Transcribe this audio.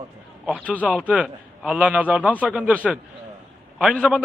36. Allah nazardan sakındırsın. Aynı zamanda